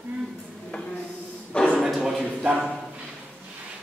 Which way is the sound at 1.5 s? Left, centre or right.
Left.